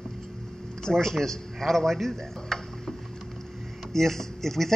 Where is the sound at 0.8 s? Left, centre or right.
Centre.